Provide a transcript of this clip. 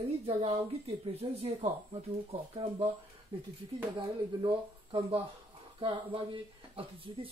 ꯖꯒꯥ ꯑꯃꯒꯤ ꯇꯦꯝꯄꯔꯦꯆꯔꯁꯦ ꯀꯣ, ꯃꯗꯨ ꯀꯣ ꯀꯔꯝꯕ ꯂꯦꯇꯤꯆꯨꯠꯀꯤ ꯖꯒꯥꯗ ꯂꯩꯕꯅꯣ, ꯀꯔꯝꯕ ꯃꯥꯒꯤ ꯑꯜꯇꯤꯆꯨꯠꯀꯤ।